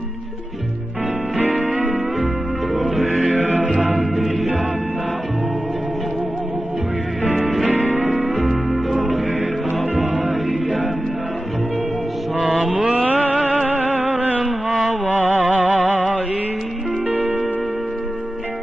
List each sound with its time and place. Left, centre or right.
1.5 s music: right
3.1 s music: right
4.1 s music: centre
7.7 s music: right
8.7 s music: centre
12.4 s mantra: centre
12.7 s mantra: right
13.0 s a sound: right
13.7 s music: right
14.4 s mantra: centre
15.0 s music: right